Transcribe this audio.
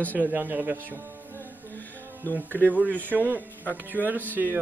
Ça, c'est la dernière version. Donc l'évolution actuelle, c'est